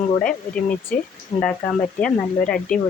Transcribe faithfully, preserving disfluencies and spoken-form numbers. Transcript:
കൂടെ ഒരുമിച്ച് ഉണ്ടാക്കാൻ പറ്റിയ നല്ലൊരു അടിപൊളി.